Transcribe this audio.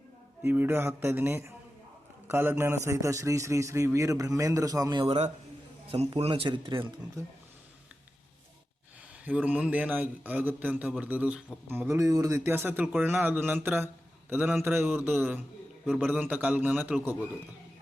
ಈ ವಿಡಿಯೋ ಹಾಕ್ತಾಯಿದ್ದೀನಿ. ಕಾಲಜ್ಞಾನ ಸಹಿತ ಶ್ರೀ ಶ್ರೀ ಶ್ರೀ ವೀರ ಬ್ರಹ್ಮೇಂದ್ರ ಸ್ವಾಮಿಯವರ ಸಂಪೂರ್ಣ ಚರಿತ್ರೆ ಅಂತಂದು. ಇವರು ಮುಂದೆ ಏನಾಗ ಆಗುತ್ತೆ ಅಂತ ಬರೆದರು. ಮೊದಲು ಇವ್ರದ್ದು ಇತಿಹಾಸ ತಿಳ್ಕೊಳ್ಳೋಣ, ಅದು ನಂತರ ತದನಂತರ ಇವ್ರು ಬರೆದಂಥ ಕಾಲಜ್ಞಾನ ತಿಳ್ಕೊಬೋದು.